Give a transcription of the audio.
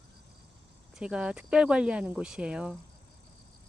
제가 특별 관리하는 곳이에요.